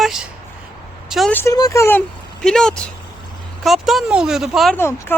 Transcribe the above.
Çalıştır bakalım. Pilot. Kaptan mı oluyordu pardon.